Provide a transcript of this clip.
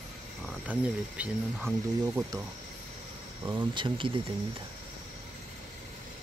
담엽에 피는 황두 요것도 엄청 기대됩니다.